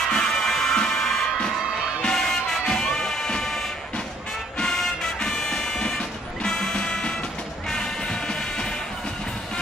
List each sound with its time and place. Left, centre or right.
0.1 s music: centre